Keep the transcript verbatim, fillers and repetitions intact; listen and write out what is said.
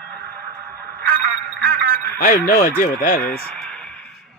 I have no idea what that is.